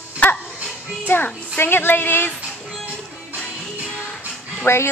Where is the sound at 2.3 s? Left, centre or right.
Right.